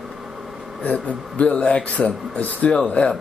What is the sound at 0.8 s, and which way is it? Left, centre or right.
Speech, left.